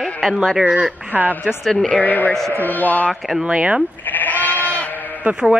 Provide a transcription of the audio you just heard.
and let her have just an area where she can walk and lamb. But for